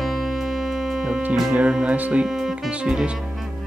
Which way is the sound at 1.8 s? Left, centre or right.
Right.